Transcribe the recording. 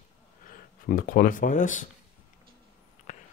from the qualifiers.